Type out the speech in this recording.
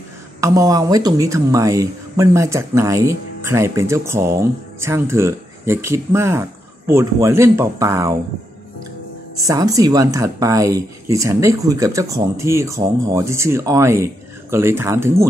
เอามาวางไว้ตรงนี้ทำไมมันมาจากไหนใครเป็นเจ้าของช่างเถอะอย่าคิดมากปวดหัวเล่นเปล่าๆ 3-4 วันถัดไปดิฉันได้คุยกับเจ้าของที่ของหอที่ชื่ออ้อยก็เลยถามถึงหุ่น